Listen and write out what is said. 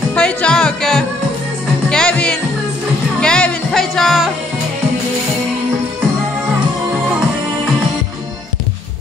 Phei cha ke. Kevin. Kevin, phei cha.